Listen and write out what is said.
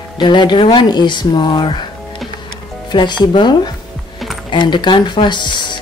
The leather one is more flexible and the canvas